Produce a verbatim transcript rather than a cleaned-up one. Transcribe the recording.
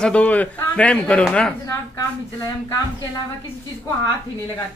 तो रहम करो ना। जनाब, काम ही चलाए, हम काम के अलावा किसी चीज को हाथ ही नहीं लगाते।